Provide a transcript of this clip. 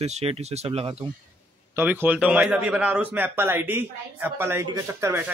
शेट इसे सब लगाता हूँ। तो अभी खोलता हूँ। अभी बना रहा हूँ इसमें एप्पल आईडी का चक्कर बैठा।